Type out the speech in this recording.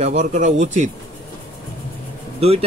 ব্যবহার করা উচিত। দুইটা।